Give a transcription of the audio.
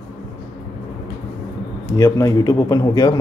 ये अपना YouTube open हो गया।